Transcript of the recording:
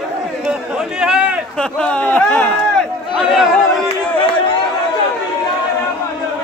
होली है। अरे होली।